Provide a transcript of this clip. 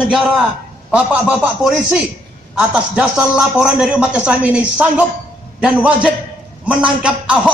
Negara, bapak-bapak polisi, atas dasar laporan dari umat Islam ini sanggup dan wajib menangkap Ahok.